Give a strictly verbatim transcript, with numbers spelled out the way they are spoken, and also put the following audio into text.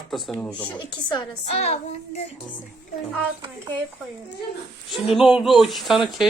Da senin o zaman. Şu ikisi arasında. Aa, ben de. Altına K koyuyorum. Şimdi ne oldu? O iki tane K.